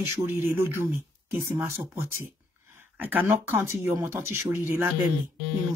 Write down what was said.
Ṣoríire lójú mi kí n sì máa support ẹ̀. I cannot count iye ọmọ tán ti ṣoríire lábẹ́ mi nínú.